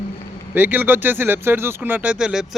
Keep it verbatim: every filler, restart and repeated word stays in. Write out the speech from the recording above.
వెహికల్కి వచ్చేసి left side చూసుకున్నట్టయితే లెఫ్ట్.